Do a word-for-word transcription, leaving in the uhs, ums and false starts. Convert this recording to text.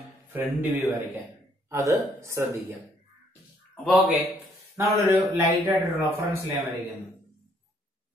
Front view വരയ്ക്കാൻ. അത് ശ്രദ്ധിക്കാം. അപ്പൊ ഓക്കെ, നമ്മളൊരു ലൈറ്റ് ആയിട്ടൊരു റെഫറൻസ് ലൈൻ വരയ്ക്കുന്നു.